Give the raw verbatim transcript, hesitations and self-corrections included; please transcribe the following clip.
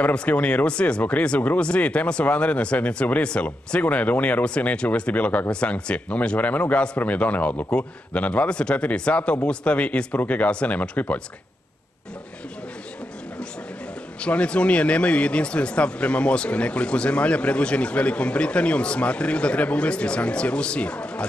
Evropske unije i Rusije zbog krize u Gruziji tema su vanredne sednice u Briselu. Sigurno je da Unija Rusije neće uvesti bilo kakve sankcije. U međuvremenu Gazprom je doneo odluku da na dvadeset četiri sata obustavi isporuke gasa Nemačkoj i Poljskoj. Članice Unije nemaju jedinstven stav prema Moskvi. Nekoliko zemalja predvođenih Velikom Britanijom smatraju da treba uvesti sankcije Rusiji, a